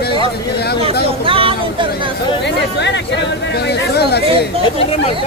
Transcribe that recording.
Que les ha gustado porque van a volver a llegar. Venezuela quiere volver a bailar. Venezuela, sí.